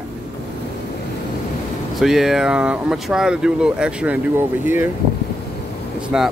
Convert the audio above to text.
So yeah, I'm gonna try to do a little extra and do over here. It's not